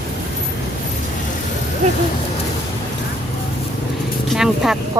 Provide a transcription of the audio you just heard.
นั่งพักผ